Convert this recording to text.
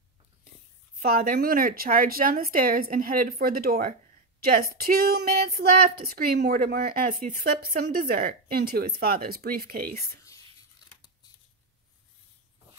Father Mooner charged down the stairs and headed for the door. "Just 2 minutes left," screamed Mortimer as he slipped some dessert into his father's briefcase.